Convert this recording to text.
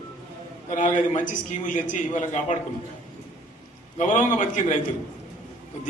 ఒక నాలుగైదు మంచి స్కీములు తెచ్చి వాళ్ళని కాపాడుకున్నాం. గౌరవంగా బతికింది రైతులు.